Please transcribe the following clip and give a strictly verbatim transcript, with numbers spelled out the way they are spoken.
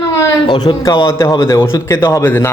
ওষুধ খাওয়াতে হবে যে, ওষুধ খেতে হবে যে না।